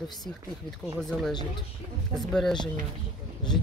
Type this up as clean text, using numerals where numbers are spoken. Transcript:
До всіх тих, від кого залежить збереження життя.